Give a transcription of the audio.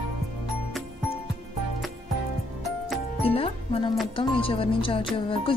ఇలా మనం మొత్తం ఈ చివరి నుంచి ఆ చివరి వరకు.